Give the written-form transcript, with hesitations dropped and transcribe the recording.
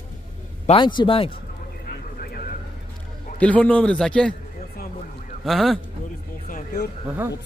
Bankchi, bank. Telefon nomeringiz, aka? 91 Aha. 494. Aha.